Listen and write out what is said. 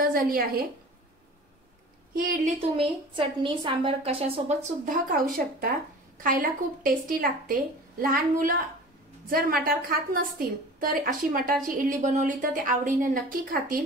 झाली आहे. ही इडली तुम्ही चटणी सांबार कशासोबत सुद्धा खाऊ शकता. खायला खूप टेस्टी लागते. लहान मुलं जर मटार खात नसतील तर अशी मटारची इडली बनवली तर ते आवडीने नक्की खातील.